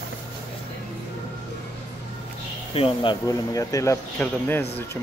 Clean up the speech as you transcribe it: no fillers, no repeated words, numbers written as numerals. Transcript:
Quyonlar bo'limiga ataylab kirdimda siz uchun.